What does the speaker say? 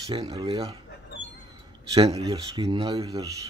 Centre there, centre of your screen now, there's